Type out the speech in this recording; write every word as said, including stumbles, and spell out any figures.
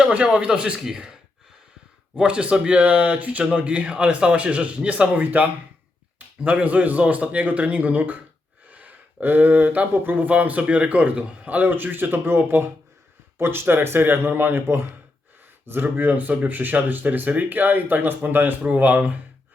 Siema, siema, witam wszystkich. Właśnie sobie ćwiczę nogi, ale stała się rzecz niesamowita. Nawiązując do ostatniego treningu nóg, yy, tam popróbowałem sobie rekordu, ale oczywiście to było po, po czterech seriach, normalnie po zrobiłem sobie przysiady cztery seryjki, a i tak na spontanie spróbowałem.